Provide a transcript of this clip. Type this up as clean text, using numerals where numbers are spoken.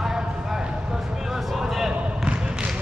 Fokus, fokus,快点。